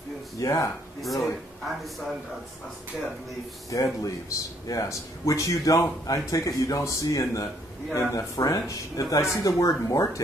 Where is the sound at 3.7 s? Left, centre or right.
Left.